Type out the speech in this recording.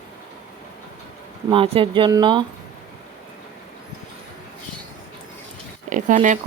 মাছের জন্য। এখানে।